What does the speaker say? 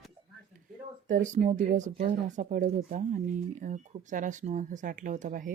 तर स्नो दिवसभर असा पडत होता आणि खूप सारा स्नो असा साठला होता बाहेर.